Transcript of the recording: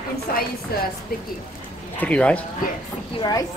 Inside is sticky. Sticky rice? Yes, sticky rice.